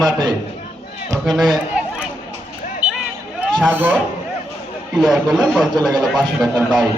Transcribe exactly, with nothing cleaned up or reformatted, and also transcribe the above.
মাঠে ওখানে সাগর ক্লিয়ার করলেন, বল চলে গেল পাঁচশো টাকার বাইরে।